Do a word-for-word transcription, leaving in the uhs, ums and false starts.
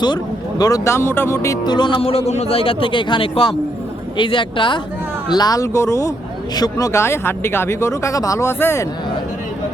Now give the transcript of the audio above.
গরুর দাম মোটামুটি তুলনামূলক অন্য জায়গা থেকে এখানে কম। এই যে একটা লাল গরু, শুকনো গায়ে হাড্ডি গাভী গরু। কাকা ভালো আছেন?